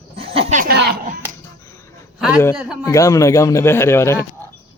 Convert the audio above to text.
ગામના ગામના બે વાળા.